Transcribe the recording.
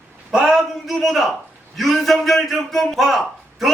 바공두보다 윤석열 정권과 더.